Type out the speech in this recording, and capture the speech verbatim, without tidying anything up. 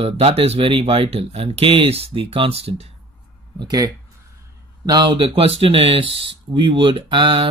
So that is very vital, and K is the constant. Okay. Now the question is, we would have